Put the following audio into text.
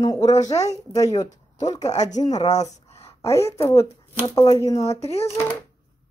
Но урожай дает только один раз. А это вот наполовину отрезал.